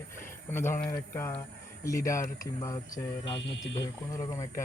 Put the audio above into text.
কোনো ধরনের একটা লিডার কিংবা হচ্ছে রাজনৈতিকভাবে কোনো রকম একটা।